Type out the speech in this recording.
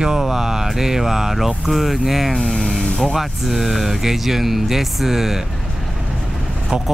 今日は令和6年5月下旬です。ここ。